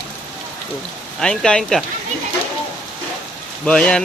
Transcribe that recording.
આંકા આંકા. અહીંયા.